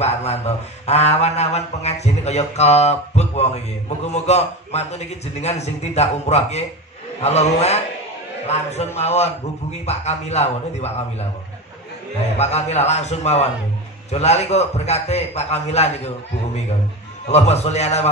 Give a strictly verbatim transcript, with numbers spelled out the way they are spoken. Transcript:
Pak Armanto. Awan-awan pengajian kaya kebek wong iki. Muga-muga mantun iki jenengan sing tindak umroh nggih. Allahumma langsung mawon hubungi Pak Kamila, ngono di Pak Kamila kok. Nah, Pak Kamila langsung mawon. Aja lali kok berkate Pak Kamila niku Bu Umi kok. Allahumma sholli ala.